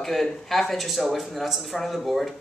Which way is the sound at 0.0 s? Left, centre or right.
Centre.